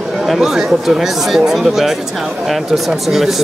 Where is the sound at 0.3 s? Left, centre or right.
Centre.